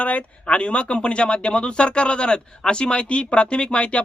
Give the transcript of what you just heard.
आहेत आणि विमा कंपनीच्या माध्यमातून सरकारला जाणार आहेत, अशी माहिती, प्राथमिक माहिती.